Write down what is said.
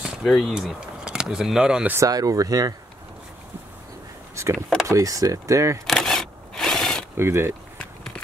Very easy. There's a nut on the side over here. Just gonna place that there. Look at that.